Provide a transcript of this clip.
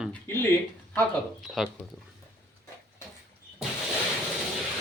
ಇಲ್ಲಿ ಹಾಕೋದು. ಹಾಕೋದು.